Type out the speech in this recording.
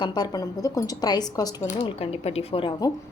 Compare பண்ணும்போது கொஞ்சம் price cost வந்து உங்களுக்கு கண்டிப்பாக டிஃபர் ஆகும்.